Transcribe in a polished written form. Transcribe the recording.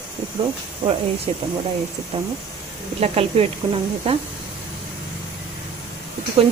ఇప్పుడు వేసేద్దాం, వడ వేసేద్దాము. ఇట్లా కలిపి పెట్టుకున్నాం కదా. ఇప్పుడు కొంచెం.